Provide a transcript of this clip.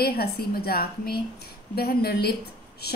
हंसी मजाक में वह निर्लिप्त।